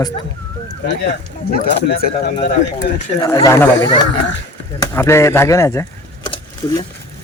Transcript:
जाणं बाकी आपले जागे नाही. कुठल्या?